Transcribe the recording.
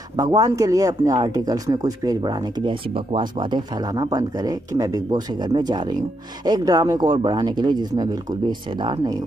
भगवान के लिए अपने आर्टिकल्स में कुछ पेज बढ़ाने के लिए ऐसी बकवास बातें फैलाना बंद करें कि मैं बिग बॉस के घर में जा रही हूँ, एक ड्रामे को और बढ़ाने के लिए जिसमें बिल्कुल भी हिस्सेदार नहीं हूँ।